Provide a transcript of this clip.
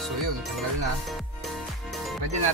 So yun, tanggal na. Pwede na.